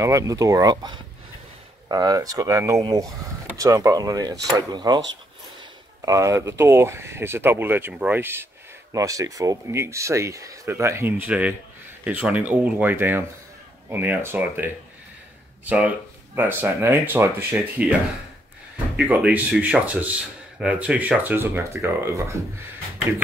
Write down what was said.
I'll open the door up. It's got that normal turn button on it and staple and hasp. The door is a double legend brace, nice thick fob, and you can see that that hinge there, it's running all the way down on the outside there. So that's that. Now inside the shed here, you've got these two shutters. Now the two shutters I'm going to have to go over. You've